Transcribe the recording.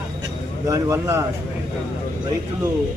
దానివల్ల రైతులు.